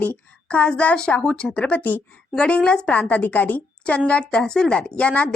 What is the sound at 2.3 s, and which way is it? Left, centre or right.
A woman's voice, centre.